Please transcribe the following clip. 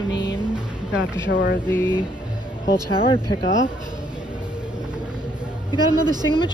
Janine, I got to show her the whole tower to pick up. You got another sandwich.